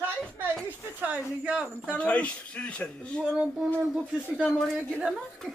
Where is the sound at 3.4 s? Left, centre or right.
Centre.